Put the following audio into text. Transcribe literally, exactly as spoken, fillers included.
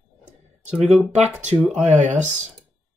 So we go back to I I S.